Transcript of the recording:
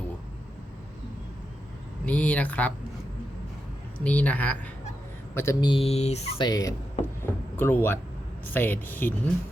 นี่นะครับ นี่นะฮะ มันจะมีเศษ กรวดเศษหิน